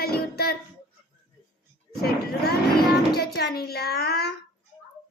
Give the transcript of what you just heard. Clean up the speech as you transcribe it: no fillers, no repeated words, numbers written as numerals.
खाली उतर. स्वेटर घालूया आमच्या चानीला.